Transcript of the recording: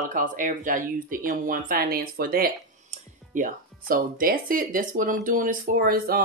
Cost average. I use the M1 Finance for that. Yeah, so that's it. That's what I'm doing as far as